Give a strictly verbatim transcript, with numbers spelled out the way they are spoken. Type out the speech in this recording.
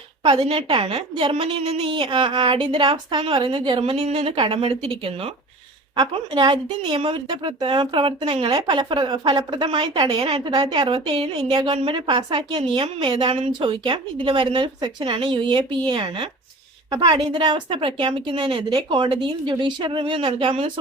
പതിനെട്ടാണ്. ജർമ്മനിയിൽ നിന്ന് ഈ അടിയന്തരാവസ്ഥ എന്ന് പറയുന്നത് ജർമ്മനിയിൽ നിന്ന് കടമെടുത്തിരിക്കുന്നു. അപ്പം രാജ്യത്തെ നിയമവിരുദ്ധ പ്രവർത്തനങ്ങളെ ഫലപ്ര ഫലപ്രദമായി തടയാൻ ആയിരത്തി തൊള്ളായിരത്തി അറുപത്തി ഏഴിൽ ഇന്ത്യ ഗവൺമെന്റ് പാസാക്കിയ നിയമം ഏതാണെന്ന് ചോദിക്കാം. ഇതിൽ വരുന്ന ഒരു സെക്ഷനാണ് U A P A ആണ്. അപ്പോൾ അടിയന്തരാവസ്ഥ പ്രഖ്യാപിക്കുന്നതിനെതിരെ കോടതിയിൽ ജുഡീഷ്യൽ റിവ്യൂ നൽകാമെന്ന്.